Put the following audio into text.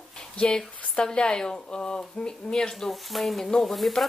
Я их вставляю между моими новыми